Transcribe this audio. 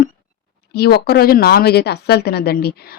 ఈ ఒక్కరోజు non veg అయితే అస్సలు తినద్దండి.